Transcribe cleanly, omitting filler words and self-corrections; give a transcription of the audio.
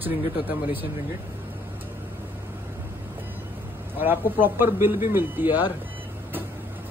Ringgit होता है, Malaysian ringgit. और आपको प्रॉपर बिल भी मिलती है यार।